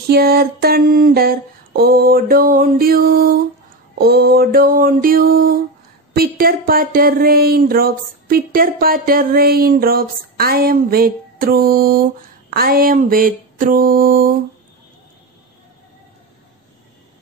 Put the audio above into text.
Hear thunder, oh don't you, oh don't you? Pitter patter raindrops, pitter patter raindrops, I am wet through, I am wet through.